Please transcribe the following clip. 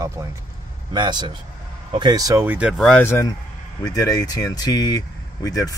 Uplink. Massive. Okay, so we did Verizon, we did AT&T, we did